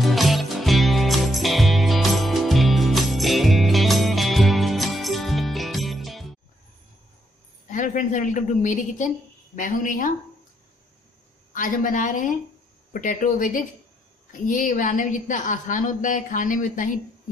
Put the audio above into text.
Hello friends, welcome to मेरी kitchen. मैं हूं नेहा। आज हम बना रहे हैं पोटैटो वेजेस। ये बनाने में जितना आसान होता है, खाने में उतना ही।